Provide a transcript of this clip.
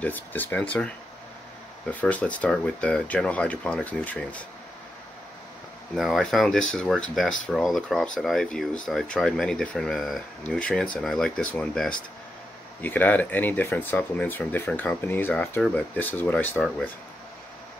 Dispenser. But first let's start with the General Hydroponics nutrients. Now I found this works best for all the crops that I've used. I've tried many different nutrients and I like this one best. You could add any different supplements from different companies after, but this is what I start with.